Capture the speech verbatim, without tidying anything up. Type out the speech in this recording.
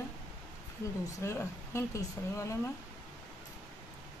फिर दूसरे, फिर तीसरे वाले में।